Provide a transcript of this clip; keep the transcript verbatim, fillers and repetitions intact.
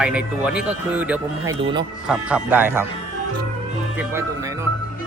ในตัวนี่ก็คือเดี๋ยวผมให้ดูเนาะ ครับครับได้ครับ เก็บไว้ตรงไหนเนาะ